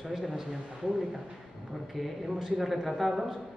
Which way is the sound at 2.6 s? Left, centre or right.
Centre.